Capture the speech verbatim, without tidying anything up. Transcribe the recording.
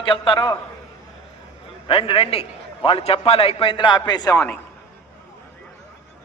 వెళ్తారు. రండి రండి, వాళ్ళు చెప్పాలి అయిపోయిందిలా ఆపేసామని.